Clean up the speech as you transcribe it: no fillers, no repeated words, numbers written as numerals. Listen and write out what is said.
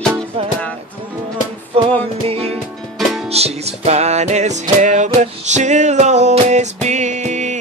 She's not the one for me. She's fine as hell, but she'll always be.